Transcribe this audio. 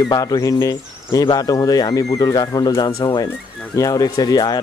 बाटो हिँड्ने, यहीँ बाटो हुँदै हामी बुटोल काठमाडौँ जान्छौँ होइन। यहाँहरू एकचोटि आएर।